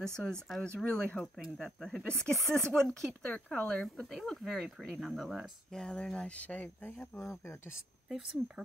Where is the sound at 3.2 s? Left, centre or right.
Centre.